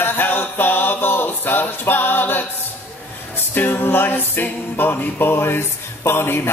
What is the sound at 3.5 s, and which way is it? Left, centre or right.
A capella, left.